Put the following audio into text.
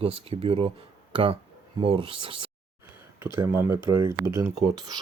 Bydgoskie biuro K. Mors. Tutaj mamy projekt budynku od.